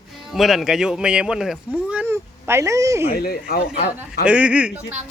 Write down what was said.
มื้อนั้นก็อยู่แม่ใหญ่ม่วน ม่วน ไปเลย ไปเลย เอา เออ พี่ชิด